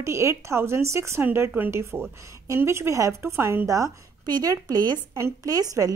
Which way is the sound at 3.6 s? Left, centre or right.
Right.